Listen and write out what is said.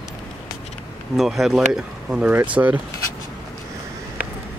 No headlight on the right side.